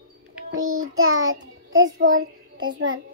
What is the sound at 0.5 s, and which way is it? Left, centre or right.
Child singing, right.